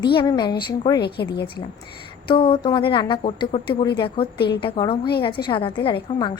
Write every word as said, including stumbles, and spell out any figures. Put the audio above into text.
দিয়ে আমি ম্যারিনেশন করে রেখে দিয়েছিলাম। তো তোমাদের রান্না করতে করতে বলি, দেখো তেলটা গরম হয়ে গেছে, সাদা তেল, আর এখন মাংস।